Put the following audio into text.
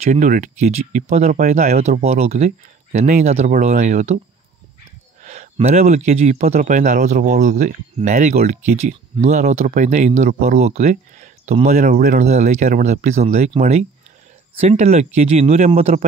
ಚೆಂಡು rate KG 20 ರೂಪಾಯಿಂದ 50 ರೂಪಾಯಿವರೆಗೂ ಹೋಗ್ತದೆ. ನಿನ್ನೆಯಿಂದ 10 ರೂಪಾಯಿ ಡೌನ್ ಆಗಿದೆ ಇವತ್ತು. ಮೆರೆಬಲ್ ಕೆಜಿ 20 ರೂಪಾಯಿಂದ 60 ರೂಪಾಯಿವರೆಗೂ ಹೋಗ್ತದೆ. ಮ್ಯಾರಿಗೋಲ್ಡ್ ಕೆಜಿ 160 ರೂಪಾಯಿಂದ 200 ರೂಪಾಯಿವರೆಗೂ ಹೋಗ್ತದೆ. ತುಂಬ ಜನ ವಿಡಿಯೋ ನೋಡಿದ್ರೆ ಲೈಕ್ ಯಾರು ಮಾಡಿದ್ರೆ ಪ್ಲೀಸ್ ಒಂದು ಲೈಕ್ ಮಾಡಿ. ಸೆಂಟೆಲ್ಲ ಕೆಜಿ 180 ರೂಪಾಯಿ.